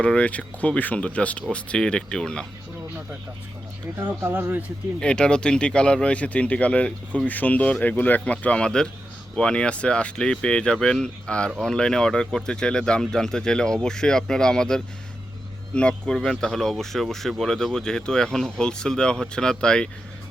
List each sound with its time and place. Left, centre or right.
0.0 s speech: centre
4.0 s speech: right
4.9 s speech: centre